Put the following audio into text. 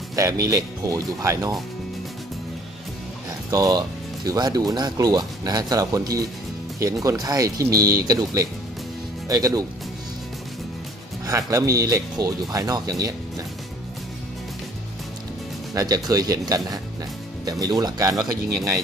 แต่มีเหล็กโผล่อยู่ภายนอก ก็ถือว่าดูน่ากลัวนะฮะสำหรับคนที่เห็นคนไข้ที่มีกระดูกเหล็ก กระดูก หักแล้วมีเหล็กโผล่อยู่ภายนอกอย่างเงี้ยนะ น่าจะเคยเห็นกันนะฮะนะแต่ไม่รู้หลักการว่าเขายิงยังไง